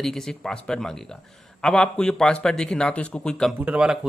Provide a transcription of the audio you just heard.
तरीके से एक पासवर्ड मांगेगा। अब आपको ये पासवर्ड देखिए ना तो इसको कोई कंप्यूटर वाला खोल